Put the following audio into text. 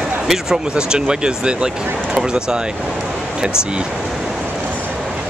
Major problem with this gin wig is that it like covers this eye. Can't see.